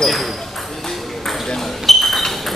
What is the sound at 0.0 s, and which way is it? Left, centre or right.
Speech, centre.